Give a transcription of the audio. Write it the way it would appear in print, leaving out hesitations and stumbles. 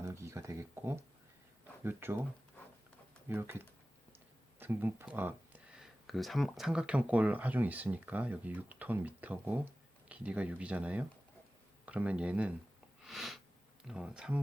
나누기 2가 되겠고, 요쪽 이렇게 등분포, 그 삼각형꼴 하중이 있으니까 여기 6톤 미터고 길이가 6이잖아요. 그러면 얘는 3.